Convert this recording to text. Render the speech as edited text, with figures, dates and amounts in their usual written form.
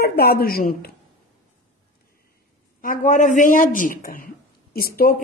Bordado junto. Agora vem a dica. Estou